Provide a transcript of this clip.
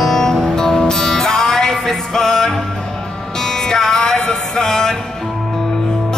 Life is fun, skies are sun.